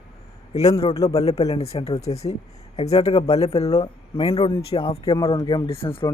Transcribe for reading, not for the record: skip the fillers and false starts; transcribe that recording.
ఇల్లందు రోడ్లో బల్లేపల్లి అనే సెంటర్ వచ్చేసి ఎగ్జాక్ట్గా బల్లేపల్లిలో మెయిన్ రోడ్ నుంచి half KM 1 KM డిస్టెన్స్లో.